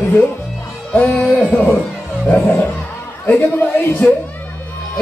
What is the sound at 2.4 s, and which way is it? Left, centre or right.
Music, left.